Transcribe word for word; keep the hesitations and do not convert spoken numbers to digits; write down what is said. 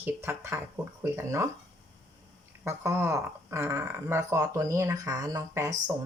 คลิปทักทายพูดคุยกันเนาะ แล้วก็ มะละกอตัวนี้นะคะ น้องแป๊ะส่ง